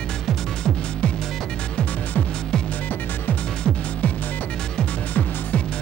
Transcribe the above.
(no speech)